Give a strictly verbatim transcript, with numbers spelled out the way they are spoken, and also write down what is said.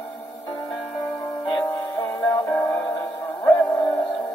Yet come out for this reckless.